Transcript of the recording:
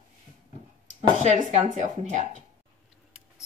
Und stelle das Ganze auf den Herd.